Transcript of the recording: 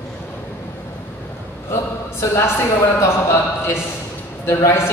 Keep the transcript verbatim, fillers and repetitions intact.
Oh, so last thing I want to talk about is the rising.